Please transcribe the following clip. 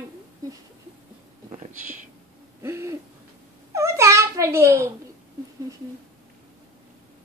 All right, shh. What's happening?